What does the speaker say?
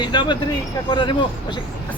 Dapat diri kakuha nimo kasi.